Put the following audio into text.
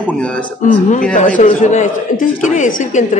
Junio debe ser. Para solucionar esto. Entonces quiere decir que entre